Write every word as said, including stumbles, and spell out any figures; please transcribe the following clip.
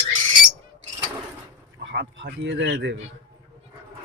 হাত ফাটিয়ে দেয় দেবে।